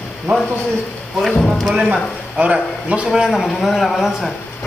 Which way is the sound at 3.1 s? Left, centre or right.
Centre.